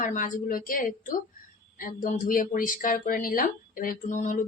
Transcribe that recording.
আর মাছগুলোকে একটু একদম ধুয়ে পরিষ্কার করে নিলাম। এবার একটু নুন হলুদ।